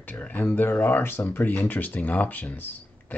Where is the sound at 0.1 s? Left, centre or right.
Left.